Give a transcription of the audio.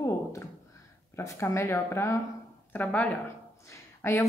Outro, pra ficar melhor pra trabalhar. Aí eu